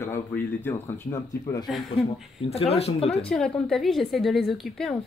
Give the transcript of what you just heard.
Là, vous voyez Lady en train de filmer un petit peu la chambre, franchement. Une très belle chambre d'hôtel. Pendant que tu racontes ta vie, j'essaie de les occuper en